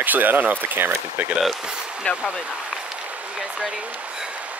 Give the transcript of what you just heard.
Actually, I don't know if the camera can pick it up. No, probably not. Are you guys ready?